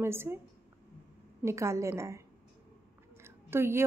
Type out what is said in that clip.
में से निकाल लेना है। तो ये।